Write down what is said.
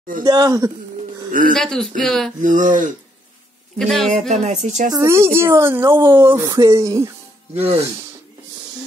Да. Когда ты успела? Когда успела? Нет, она сейчас. Видео нового Ферри.